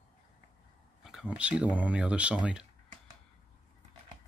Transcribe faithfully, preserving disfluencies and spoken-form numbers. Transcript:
I can't see the one on the other side.